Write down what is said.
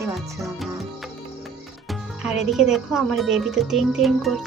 পারছিলাম না। আর এদিকে দেখো আমার বেবি তো টিং টিং করছে।